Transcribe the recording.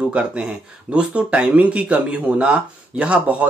करते हैं। दोस्तों, टाइमिंग की कमी होना यह बहुत